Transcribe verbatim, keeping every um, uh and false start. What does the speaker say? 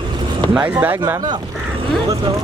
Nice bag ma'am.